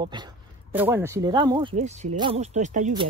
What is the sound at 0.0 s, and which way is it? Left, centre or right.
Speech, centre.